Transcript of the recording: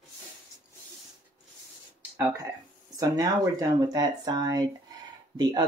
Okay, so now we're done with that side. The